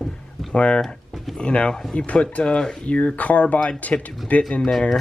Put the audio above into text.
where, you know, you put your carbide tipped bit in there.